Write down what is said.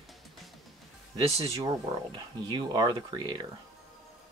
This is your world. You are the creator.